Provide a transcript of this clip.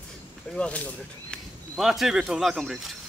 अभिवादन कमरेड। बाँचे भेटौँला कमरेड।